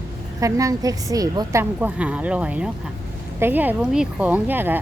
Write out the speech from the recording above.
คันนั่งแท็กซี่บ่ต่ำกว่า500เนาะค่ะ แต่ยายบ่มีของยายก็